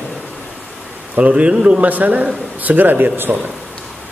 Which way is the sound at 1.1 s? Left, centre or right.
Right.